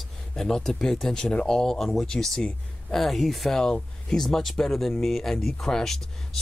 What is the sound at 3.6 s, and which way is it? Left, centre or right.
Speech, centre.